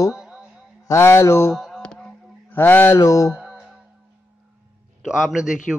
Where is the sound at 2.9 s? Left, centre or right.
Left.